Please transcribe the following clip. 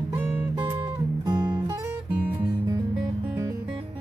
(no speech)